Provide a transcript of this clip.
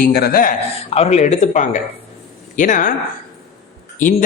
அப்படிங்கிறத அவர்கள் எடுத்துப்பாங்க. ஏன்னா இந்த